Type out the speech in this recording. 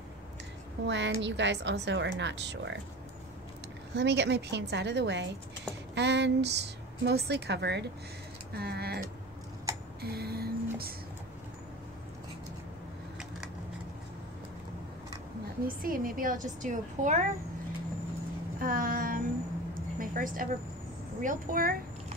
When you guys also are not sure. Let me get my paints out of the way and mostly covered. And let me see, maybe I'll just do a pour. My first ever real pour.